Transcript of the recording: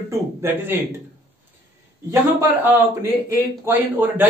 2, that is 8। यहां पर आपने एक कॉइन और डाई।